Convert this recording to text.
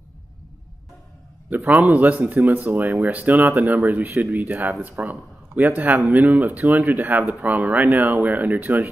The prom is less than 2 months away, and we are still not the numbers we should be to have this prom. We have to have a minimum of 200 to have the prom, and right now we are under 200.